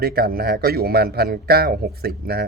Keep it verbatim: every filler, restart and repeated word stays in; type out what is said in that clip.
ด้วยกันนะฮะก็อยู่ประมาณ พันเก้าร้อยหกสิบ นะฮะ